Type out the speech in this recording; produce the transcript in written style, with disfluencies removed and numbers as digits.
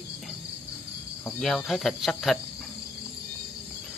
Một dao thái thịt sắc thịt.